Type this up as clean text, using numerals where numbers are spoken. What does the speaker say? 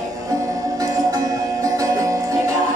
(no speech)